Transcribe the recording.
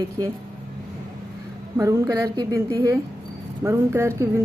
देखिए maroon colour की बिंदी है, मरून कलर की।